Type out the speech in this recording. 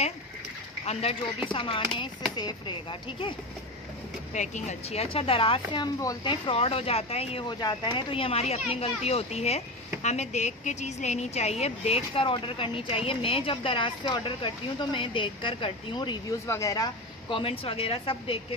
अंदर जो भी सामान है इससे सेफ रहेगा, ठीक है। पैकिंग अच्छी है। अच्छा, दराज से हम बोलते हैं फ्रॉड हो जाता है, ये हो जाता है, तो ये हमारी अपनी गलती होती है। हमें देख के चीज़ लेनी चाहिए, देख कर ऑर्डर करनी चाहिए। मैं जब दराज से ऑर्डर करती हूँ तो मैं देख कर करती हूँ, रिव्यूज़ वगैरह, कमेंट्स वगैरह सब देख के।